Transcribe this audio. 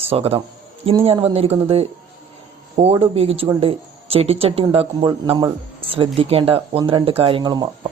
സ്വാഗതം. ഇന്ന് ഞാൻ വന്നിരിക്കുന്നത് ഓട് ഉപയോഗിച്ചുകൊണ്ട് ചെടിച്ചട്ടി ഉണ്ടാക്കുമ്പോൾ നമ്മൾ ശ്രദ്ധിക്കേണ്ട ഒന്ന് രണ്ട് കാര്യങ്ങളും.